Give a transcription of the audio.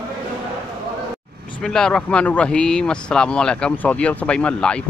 बिस्मिल्लाहिर्रहमानिर्रहीम, अस्सलाम वालेकुम। सऊदी अरब से भाई मैं लाइव।